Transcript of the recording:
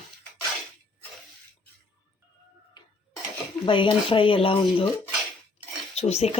Baingan fry ఎలా ఉందో చూసి.